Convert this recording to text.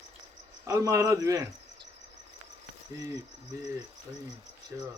હાલ મહારાજ વેણ. 1, 2, 3, 4.